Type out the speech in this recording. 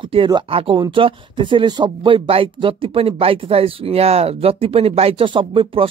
स्कुटीहरू आएको हुन्छ। त्यसैले सबै बाइक, जति पनि बाइक तथा यहाँ जति पनि बाइक छ सबै।